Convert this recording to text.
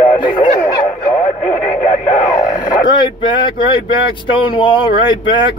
Right back, Stonewall, right back,